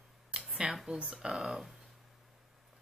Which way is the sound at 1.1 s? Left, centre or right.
Centre.